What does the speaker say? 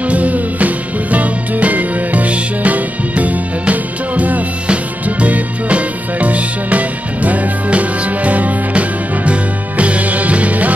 Live without direction, and it don't have to be perfection. And life is love.